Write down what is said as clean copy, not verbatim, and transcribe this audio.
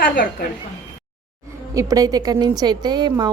ఇప్పుడైతే ఇక్కడి నుంచి అయితే మా